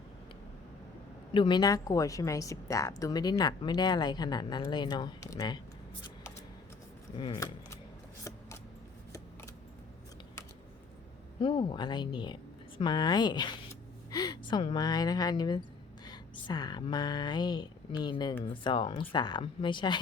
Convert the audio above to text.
ดูไม่น่ากลัวใช่ไหม10ดาบ ดูไม่ได้หนักไม่ได้อะไรขนาดนั้นเลยเนาะเห็นไหม โอ้อะไรเนี่ย ไม้ สองไม้นะคะ อันนี้เป็น สามไม้ นี่หนึ่งสองสามไม่ใช่